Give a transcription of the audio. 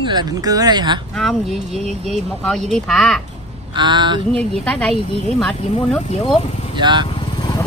Là định cư ở đây hả? Không, gì một hồi gì đi phà. À. Gì như gì tới đây gì nghỉ mệt gì mua nước gì uống. Dạ.